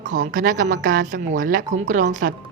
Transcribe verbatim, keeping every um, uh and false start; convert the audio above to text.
ของคณะกรรมการสงวนและคุ้มครองสัตว์